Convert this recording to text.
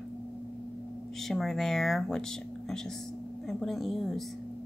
Shimmer there, which I wouldn't use.